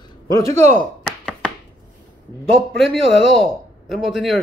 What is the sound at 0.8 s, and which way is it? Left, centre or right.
Chopping, centre.